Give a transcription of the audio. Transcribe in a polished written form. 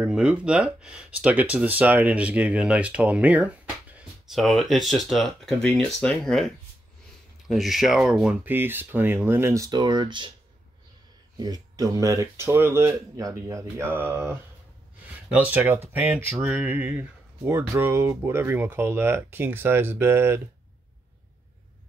Removed that, stuck it to the side, and just gave you a nice tall mirror. So it's just a convenience thing, right? There's your shower, one piece, plenty of linen storage. Your Dometic toilet, yada, yada, yada. Now let's check out the pantry, wardrobe, whatever you want to call that. King size bed.